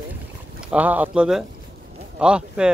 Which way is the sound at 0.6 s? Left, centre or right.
Centre.